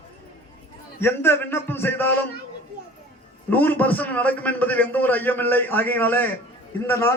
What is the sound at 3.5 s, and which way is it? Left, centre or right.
A man's voice, centre.